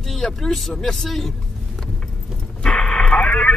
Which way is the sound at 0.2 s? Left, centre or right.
Centre.